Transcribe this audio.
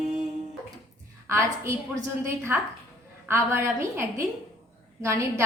আজ এই পর্যন্তই থাক, আবার আমি একদিন গানের।